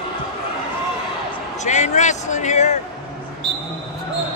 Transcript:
Chain wrestling here.